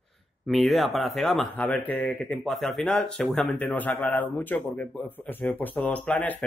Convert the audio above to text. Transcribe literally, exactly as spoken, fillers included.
Mi idea para Zegama, a ver qué, qué tiempo hace al final. Seguramente no os ha aclarado mucho porque os he puesto dos planes, pero